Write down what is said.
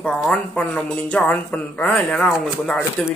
இப்போ ஆன் பண்ண முடிஞ்சால் ஆன் பண்ணுறேன், இல்லைன்னா அவங்களுக்கு வந்து அடுத்த.